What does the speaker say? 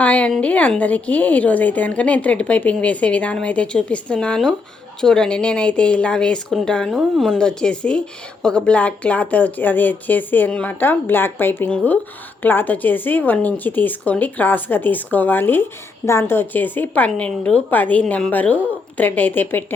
Hi అండి అందరికీ. ఈరోజైతే కనుక నేను థ్రెడ్ పైపింగ్ వేసే విధానం అయితే చూపిస్తున్నాను. చూడండి, నేనైతే ఇలా వేసుకుంటాను. ముందు వచ్చేసి ఒక బ్లాక్ క్లాత్ అది వచ్చేసి అనమాట, black piping cloth వచ్చేసి 1 ఇంచి తీసుకోండి, క్రాస్గా తీసుకోవాలి. దాంతో వచ్చేసి 12 10 నెంబరు థ్రెడ్ అయితే పెట్టాను.